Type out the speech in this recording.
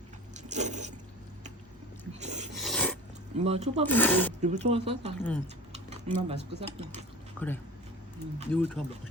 엄마 초밥은 또 유부초밥 싸자. 응. 엄마 맛있게 싸고. 그래. 유부초밥 먹고.